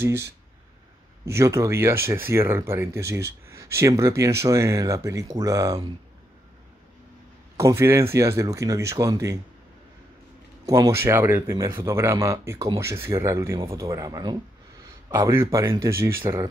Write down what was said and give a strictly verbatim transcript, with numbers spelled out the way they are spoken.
Y otro día se cierra el paréntesis. Siempre pienso en la película Confidencias de Luchino Visconti, cómo se abre el primer fotograma y cómo se cierra el último fotograma, ¿no? Abrir paréntesis, cerrar.